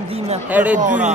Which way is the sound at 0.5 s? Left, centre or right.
Centre.